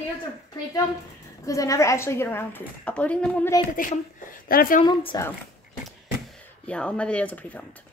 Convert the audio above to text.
Videos are pre-filmed because I never actually get around to uploading them on the day that they come, that I film them. So yeah, all my videos are pre-filmed.